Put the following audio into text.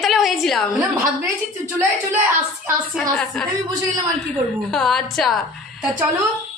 তাহলে হয়েছিলাম। বললাম ভাত বেড়েছি, চলে আয়, চলে আয়, আসছি আসছি আসছি। আমি বসে গেলাম, আর কি করবো। আচ্ছা। তা চলো।